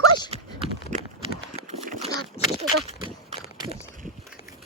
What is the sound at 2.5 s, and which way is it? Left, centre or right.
Speech, centre.